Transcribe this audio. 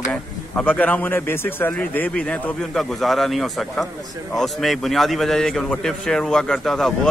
हैं। अब अगर हम उन्हें बेसिक सैलरी दे भी दें तो भी उनका गुजारा नहीं हो सकता। और उसमें एक बुनियादी वजह यह कि उनको टिप शेयर हुआ करता था, वो।